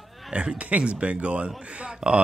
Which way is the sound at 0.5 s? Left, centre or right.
Right.